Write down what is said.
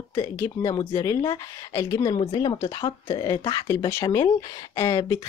جبنه موتزاريلا. الجبنة الموتزاريلا ما بتتحط تحت البشاميل.